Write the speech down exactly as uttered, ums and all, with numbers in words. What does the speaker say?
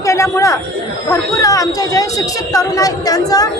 केल्यामुळं भरपूर आमचे जे शिक्षित तरुण आहेत त्यांचं.